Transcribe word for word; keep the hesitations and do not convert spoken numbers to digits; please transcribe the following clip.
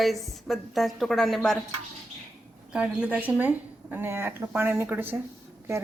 બધા જ ટુકડાને બહાર કાઢી લીધા છે મેં અને આટલું પાણી નીકળ્યું છે. કેરી.